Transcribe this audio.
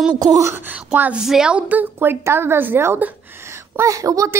Com a Zelda, coitada da Zelda. Ué, eu botei.